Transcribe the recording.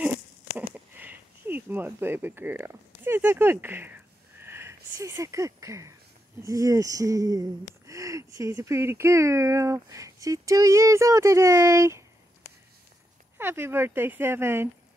She's my baby girl. She's a good girl. She's a good girl. Yes, she is. She's a pretty girl. She's 2 years old today. Happy birthday, Seven.